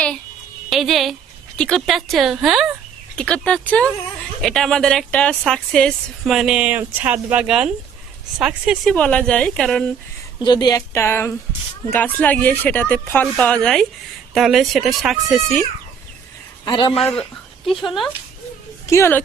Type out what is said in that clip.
এই যে কি করতে যাচ্ছ? হ্যাঁ, কি করতে যাচ্ছ? এটা আমাদের একটা সাকসেস, মানে ছাদ বাগান সাকসেসই বলা যায়, কারণ যদি একটা গাছ লাগিয়ে সেটাতে ফল পাওয়া যায় তাহলে সেটা সাকসেসই। আর আমার কি শোনা কি হলো?